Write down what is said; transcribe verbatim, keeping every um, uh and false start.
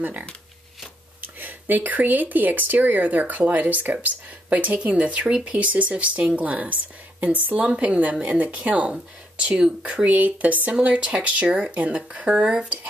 They create the exterior of their kaleidoscopes by taking the three pieces of stained glass and slumping them in the kiln to create the similar texture and the curved